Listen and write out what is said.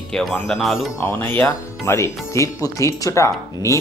నీకే వందనాలు. అవునయ్యా, మరి తీర్పు తీర్చుట నీ